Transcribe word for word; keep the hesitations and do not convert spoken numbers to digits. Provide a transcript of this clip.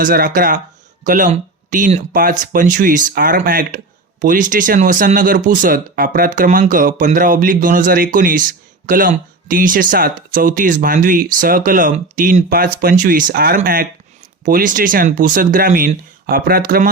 हजार अकरा, कलम तीन पाच पंचवीस Arm Act, Police Station Vasantnagar Pusad, अपराध क्रमांक पंधरा ऑब्लिक दोन हजार एकोणीस, कलम तीनशे सात चौतीस भांदवी सह कलम तीन पाच पंचवीस Arm Act, Police Station Pusad ग्रामीण, अपराध क्रमांक.